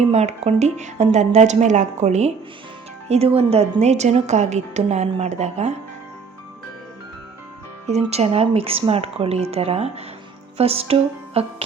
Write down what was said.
ಮಾಡ್ಕೊಂಡು ಒಂದು ಅಂದಾಜು ಮೇಲೆ ಹಾಕ್ಕೊಳ್ಳಿ. ಇದು ಒಂದು 15 ಜನಕ್ಕಾಗಿತ್ತು ನಾನು ಮಾಡಿದಾಗ. ಇದನ್ನು ಚೆನ್ನಾಗಿ ಮಿಕ್ಸ್ ಮಾಡ್ಕೊಳ್ಳಿ ಈ ಥರ. ಫಸ್ಟು ಅಕ್ಕಿ.